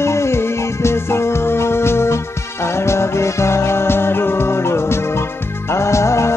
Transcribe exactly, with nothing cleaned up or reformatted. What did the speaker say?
Peso Arabe karoro.